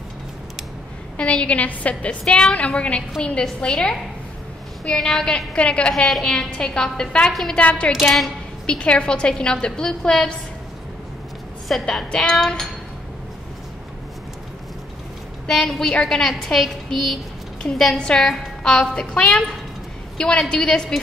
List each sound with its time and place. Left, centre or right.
1.1 s a woman's voice: centre
7.5 s a woman's voice: centre
7.9 s a woman's voice: centre
8.6 s a woman's voice: centre
11.7 s a woman's voice: centre
15.4 s a woman's voice: centre